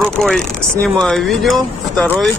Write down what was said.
Рукой снимаю видео, второй.